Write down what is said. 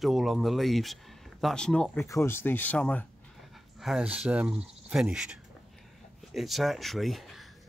All on the leaves. That's not because the summer has finished. It's actually